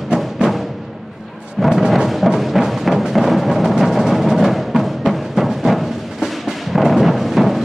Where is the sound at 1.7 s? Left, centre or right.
Centre.